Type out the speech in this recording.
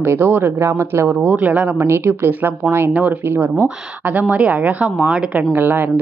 நம்ம ஏதோ ஒரு கிராமத்தில் ஒரு ஊர்லலாம் நம்ம நேட்டிவ் பிளேஸ்லாம் போனால் என்ன ஒரு ஃபீல் வருமோ அதை மாதிரி அழகாக மாடு கண்கள்லாம் இருந்துச்சு.